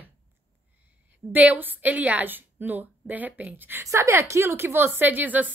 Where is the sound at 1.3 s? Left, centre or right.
Right.